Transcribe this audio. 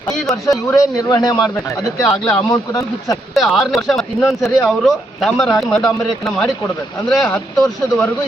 5 ವರ್ಷ ಇವರೇ ನಿರ್ವಹಣೆ ಮಾಡ್ಬೇಕು. ಅದಕ್ಕೆ ಆಗ್ಲೇ ಅಮೌಂಟ್ ಕೂಡ ಫಿಕ್ಸ್ ಆಗಿದೆ. 6ನೇ ವರ್ಷ ಮತ್ತೆ ಇನ್ನೊಂದ್ಸರಿ ಅವರು ಡಾಂಬರ್ ಹಾಕಿ ಡಾಂಬರೀಕರಣ ಮಾಡಿ ಕೊಡ್ಬೇಕು. ಅಂದ್ರೆ 10 ವರ್ಷದವರೆಗೂ.